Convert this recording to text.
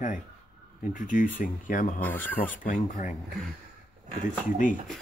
Okay, introducing Yamaha's crossplane crank, but it's unique.